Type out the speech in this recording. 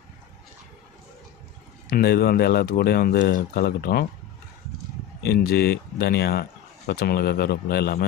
இந்த இது வந்து எல்லாத்துக்கூடயும் வந்து கலக்கட்டும். இஞ்சி, தனியா, பச்சை மிளகா, கருவேப்பிலை எல்லாமே.